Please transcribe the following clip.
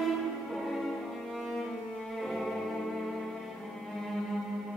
(no speech)